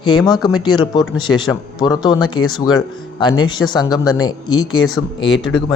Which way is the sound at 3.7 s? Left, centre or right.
Centre.